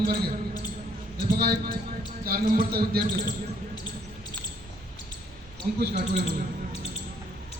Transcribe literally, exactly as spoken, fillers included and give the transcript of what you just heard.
Number घ्या. हे बघा, एक चार नंबरचा विद्यार्थी होता अंकुश घाटोळे म्हणून.